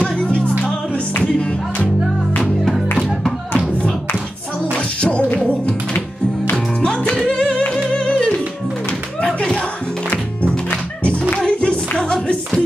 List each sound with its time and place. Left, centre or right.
0.0 s music: left
3.5 s clapping: left
4.7 s music: left
6.5 s music: left
9.2 s a sound: left
10.0 s music: left